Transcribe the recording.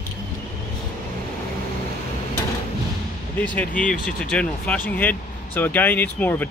And this head here is just a general flushing head. So again, it's more of a